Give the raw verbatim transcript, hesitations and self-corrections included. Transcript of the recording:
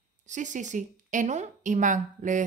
Sí, sí, sí, en un imán le